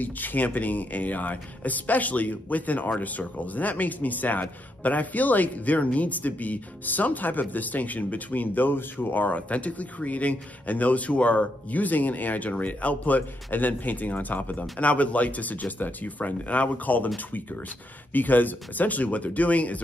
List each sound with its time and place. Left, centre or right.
0.0 s speech: left
18.1 s speech: left